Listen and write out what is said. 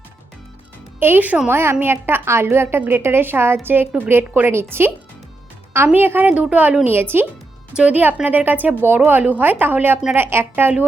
এই সময় আমি একটা আলু একটা গ্রেটারের সাহায্যে একটু গ্রেট করে নিচ্ছি। আমি এখানে দুটো আলু নিয়েছি। যদি আপনাদের কাছে বড় আলু হয় তাহলে আপনারা একটা আলু।